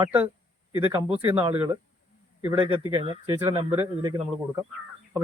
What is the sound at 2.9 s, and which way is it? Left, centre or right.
A man's voice, centre.